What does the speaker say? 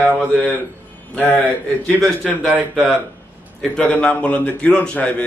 আমাদের chief assistant director, একটু আগে নাম বললাম যে কিরণ সাহেবের।